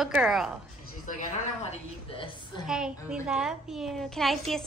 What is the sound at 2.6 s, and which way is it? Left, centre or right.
A woman's voice, centre.